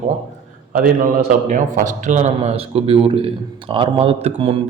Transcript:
அதையும் நல்லா சாப்பிடுவோம். ஃபஸ்ட்டுலாம் நம்ம ஸ்கூபி ஒரு 6 மாதத்துக்கு முன்பு.